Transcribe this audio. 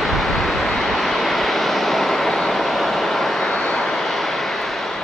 (no speech)